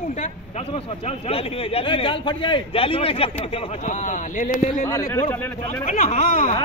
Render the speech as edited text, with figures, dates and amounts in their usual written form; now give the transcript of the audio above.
चल चल चल जाली में, जाल फट जाए, जाली में, हाँ ले ले ले ले ले ले, गोड़ ले ले। हाँ।